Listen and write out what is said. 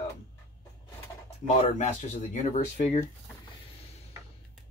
Modern Masters of the Universe figure.